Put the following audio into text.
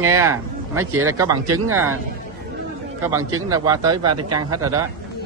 Nghe mấy chị là có bằng chứng, có bằng chứng là qua tới Vatican hết rồi đó.